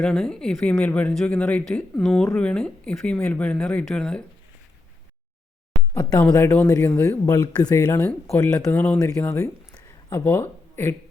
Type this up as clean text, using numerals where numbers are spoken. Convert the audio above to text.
ആണ്. ഈ ഫീമെയിൽ ബേർഡിന് ചോദിക്കുന്ന റേറ്റ് 100 രൂപയാണ് ഈ ഫീമെയിൽ ബേർഡിന്റെ റേറ്റ് വരുന്നത്. പത്താമതായിട്ട് വന്നിരിക്കുന്നത് ബൾക്ക് സെയിലാണ്. കൊല്ലത്തു നിന്നാണ് വന്നിരിക്കുന്നത്. അപ്പോൾ